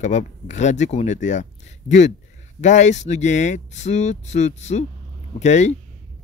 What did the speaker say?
Kapab grandi kominote a. Good. Guys, nou gen 2 2 2, ok?